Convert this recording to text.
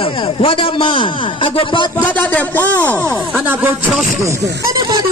Whether man, I go gather them all and I go judge them. Anybody.